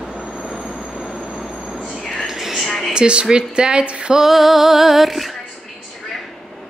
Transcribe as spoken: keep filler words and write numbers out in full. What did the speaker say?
Het is weer tijd voor...